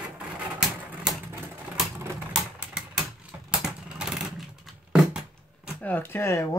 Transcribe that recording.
Okay,